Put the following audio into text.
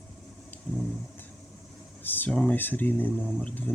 От. Сьомий серійний номер.